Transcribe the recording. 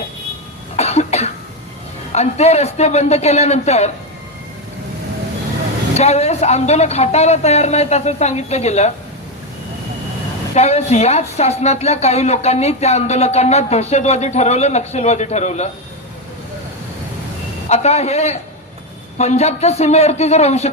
आणि ते रस्ते बंद केल्यानंतर ज्यावेळेस आंदोलक हटायला तयार नाहीत असं सांगितलं गेलं, त्यावेळेस याच शासनातल्या काही लोकांनी त्या आंदोलकांना दहशतवादी ठरवलं, नक्षलवादी ठरवलं. आता हे पंजाबच्या सीमेवरती जर होऊ शकतं.